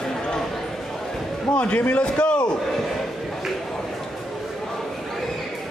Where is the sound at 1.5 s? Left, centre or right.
Left.